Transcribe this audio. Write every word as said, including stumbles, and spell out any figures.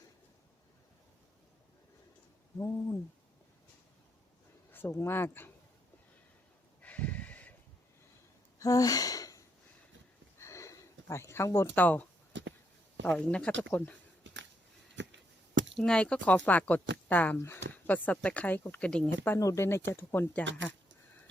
นู่น สูงมาก เฮ้ย ไปข้างบนต่อ ต่ออีกนะคะทุกคน ยังไงก็ขอฝากกดติดตาม กด subscribe กดกระดิ่งให้ป้านุชด้วยนะจ๊ะทุกคนจ้า